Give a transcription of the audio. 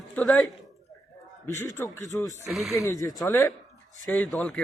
দেয়, বিশিষ্ট কিছু শ্রেণীকে নিয়ে যে চলে, সেই দলকে।